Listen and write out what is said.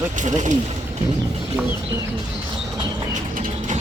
খেয়ে কি?